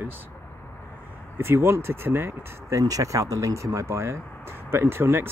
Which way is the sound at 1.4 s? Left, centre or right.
Right.